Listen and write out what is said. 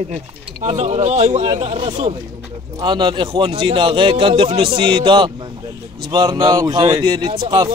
أعداء الله واعداء الرسول. أنا الاخوان جينا غير كندفنوا السيدة، جبرنا الخاوه ديالي تقاف.